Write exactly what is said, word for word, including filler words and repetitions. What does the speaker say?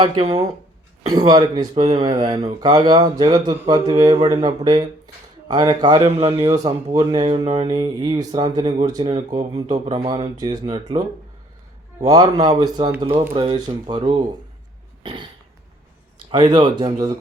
వాక్యము వారికి నిష్ప్రయోజనమైనాయెను. కాగా జగత్ ఉత్పత్తి వేయబడినప్పుడే ఆయన కార్యములన్నీ సంపూర్ణమై ఈ విశ్రాంతిని గురించి నేను కోపంతో ప్రమాణం చేసినట్లు వారు నా విశ్రాంతిలో ప్రవేశింపరు. ఐదవ అధ్యాయం చదువు.